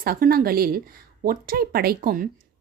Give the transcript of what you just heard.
சகுனங்களில் ஒற்றைப்படைக்கும்.